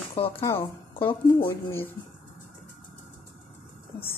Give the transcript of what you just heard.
Vou colocar, ó, coloco no olho mesmo. Assim.